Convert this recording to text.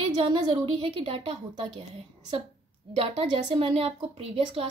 ये जानना ज़रूरी है कि डाटा होता क्या है। सब डाटा जैसे मैंने आपको प्रीवियस क्लास।